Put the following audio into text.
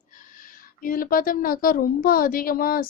இதில் பார்த்தோம்னாக்கா ரொம்ப அதிகமாக.